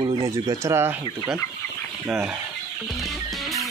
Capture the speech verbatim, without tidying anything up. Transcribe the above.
Bulunya juga cerah gitu kan. Nah.